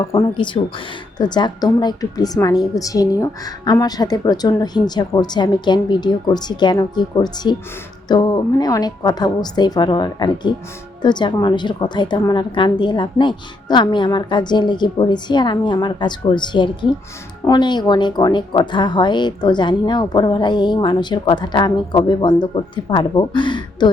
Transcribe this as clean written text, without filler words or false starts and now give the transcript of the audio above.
কোনো কিছু। তো যাক, তোমরা একটু প্লিজ মানিয়ে গুছিয়ে নিও। আমার সাথে প্রচণ্ড হিংসা করছে, আমি কেন ভিডিও করছি, কেন কি করছি, তো মানে অনেক কথা বুঝতেই পারো আর কি। তো যাক, মানুষের কথাই তো আমার আর কান দিয়ে লাভ নেই। তো আমি আমার কাজে লেগে পড়েছি আর আমি আমার কাজ করছি আর কি। অনেক অনেক অনেক কথা হয়, তো জানি না ওপরওয়ালায় এই মানুষের কথাটা আমি কবে বন্ধ করতে পারবো। তো।